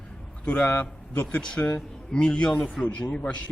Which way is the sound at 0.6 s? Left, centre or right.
Left.